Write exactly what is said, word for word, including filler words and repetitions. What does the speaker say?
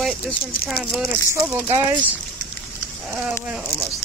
Wait, this one's kind of a little trouble, guys. Uh, we're almost.